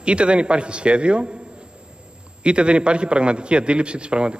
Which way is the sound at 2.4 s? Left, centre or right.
Right.